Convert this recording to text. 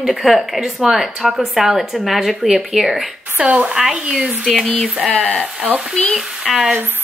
To cook. I just want taco salad to magically appear. So I use Danny's elk meat as